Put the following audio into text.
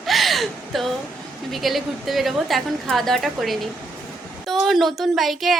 তো বিকেলে ঘুরতে বেরোবো, তো এখন খাওয়া দাওয়াটা করে নিই। তো নতুন বাইকে।